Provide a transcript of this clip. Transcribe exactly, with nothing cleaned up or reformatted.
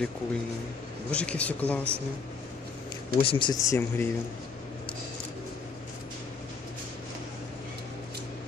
Прикольно. Боже, яке все класно. восемьдесят семь гривен.